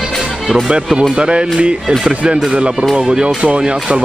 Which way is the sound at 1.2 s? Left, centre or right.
Right.